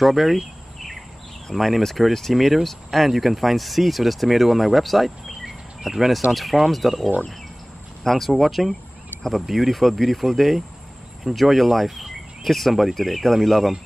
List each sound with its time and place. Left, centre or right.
0.0 s speech: centre
1.5 s speech: centre